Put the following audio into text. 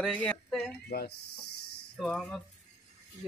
करेंगे। बस। तो हम अब।